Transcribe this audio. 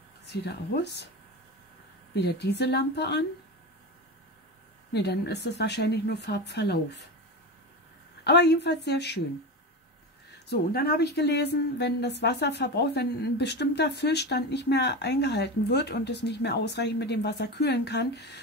Sieht er aus? Wieder diese Lampe an? Ne, dann ist das wahrscheinlich nur Farbverlauf. Aber jedenfalls sehr schön. So, und dann habe ich gelesen, wenn das Wasser verbraucht, wenn ein bestimmter Füllstand nicht mehr eingehalten wird und es nicht mehr ausreichend mit dem Wasser kühlen kann,